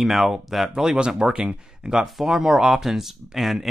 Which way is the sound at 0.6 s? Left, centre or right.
Centre.